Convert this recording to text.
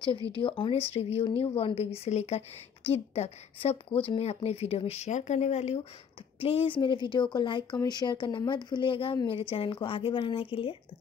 Video honest review new born baby से लेकर kid तक सब कुछ मैं अपने वीडियो में शेयर करने वाली हूँ। तो प्लीज़ मेरे वीडियो को like comment share करना मत भूलिएगा मेरे चैनल को आगे बढ़ाने के लिए। तो।